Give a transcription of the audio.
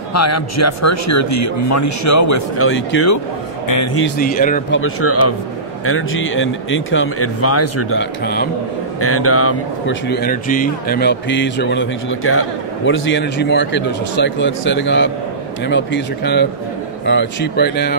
Hi, I'm Jeff Hirsch here at the Money Show with Elliott Goo, and he's the editor and publisher of EnergyandIncomeAdvisor.com. And of course, you do energy, MLPs are one of the things you look at. What is the energy market? There's a cycle that's setting up. MLPs are kind of cheap right now.